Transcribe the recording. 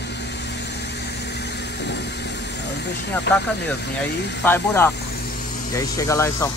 Os bichinhos atacam mesmo, e aí faz buraco. E aí chega lá em São